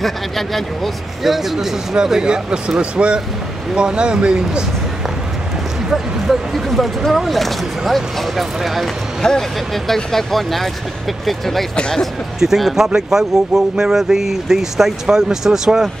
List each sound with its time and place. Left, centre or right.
0.0 s speech: centre
5.9 s speech: centre
9.2 s speech: centre